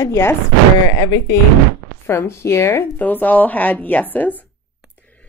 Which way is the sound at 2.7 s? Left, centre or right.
Left.